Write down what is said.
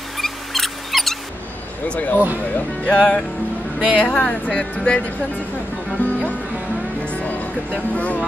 영상이 나오는 거예요? 네, 한 제가 2달 뒤 편집할 거거든요. 그때 보러.